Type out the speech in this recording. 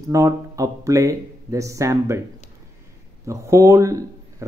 Not apply the sample. The whole